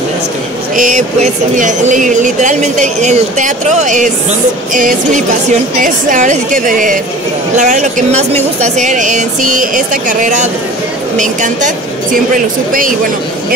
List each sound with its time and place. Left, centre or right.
0.7 s speech: right